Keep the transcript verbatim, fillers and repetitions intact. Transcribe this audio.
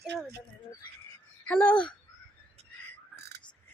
এভাবে। হ্যালো।